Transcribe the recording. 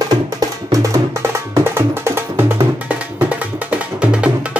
(no speech)